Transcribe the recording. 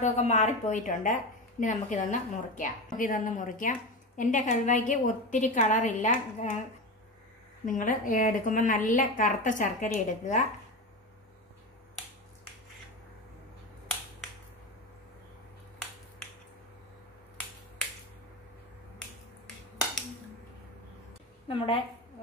ഒക്കെ മാറിപ്പോയിട്ടുണ്ട്. ഇനി നമുക്കിതൊന്ന് മുറിക്കാം. എന്റെ ഹൽവയ്ക്ക് ഒത്തിരി കളറില്ല. നിങ്ങൾ എടുക്കുമ്പോൾ നല്ല കറുത്ത ശർക്കര എടുക്കുക. നമ്മുടെ